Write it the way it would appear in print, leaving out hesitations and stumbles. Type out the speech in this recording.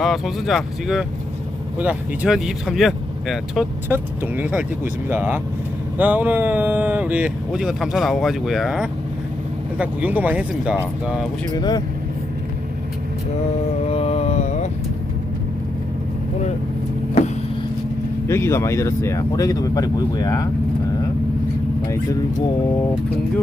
아, 손선장 지금 보자. 2023년 첫 동영상을 찍고 있습니다. 자, 오늘 우리 오징어 탐사 나와가지고요. 일단 구경도만 했습니다. 자, 보시면은 오늘 여기가 많이 들었어요. 호래기도 몇 마리 보이고요. 많이 들고 평균.